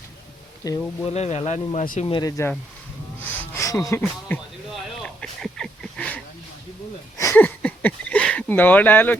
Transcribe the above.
એવું બોલે વહેલાની માસી મેરે જાન. નવો ડાયલોગ.